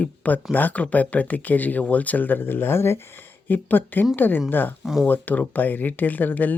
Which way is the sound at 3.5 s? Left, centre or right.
Left.